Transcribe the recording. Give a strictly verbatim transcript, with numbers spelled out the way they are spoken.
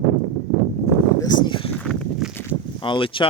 Де сніг. Алича.